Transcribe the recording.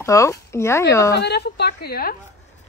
Oh, ja joh. We gaan weer even pakken, ja?